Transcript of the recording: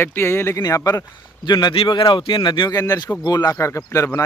है, लेकिन यहाँ पर जो नदी वगैरह होती है, नदियों के अंदर इसको गोल आकार का पिलर बना।